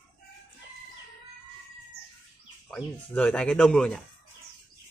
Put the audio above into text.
Anh rời tay cái đông rồi nhỉ.